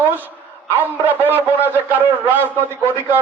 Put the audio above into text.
আমরা বলবো না যে কারোর রাজনৈতিক অধিকার।